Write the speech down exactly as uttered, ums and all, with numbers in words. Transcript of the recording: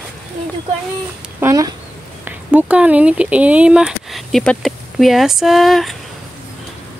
Ini juga nih. Mana? Bukan, ini ini mah dipetik biasa.